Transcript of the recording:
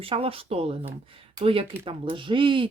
Штоленом. Той, який там лежить.